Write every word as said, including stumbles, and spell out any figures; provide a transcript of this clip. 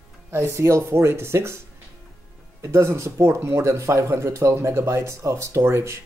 I C L four eighty-six. It doesn't support more than five hundred twelve megabytes of storage.